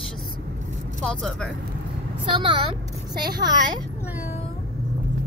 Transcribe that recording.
Just falls over. So Mom, say hi. Hello.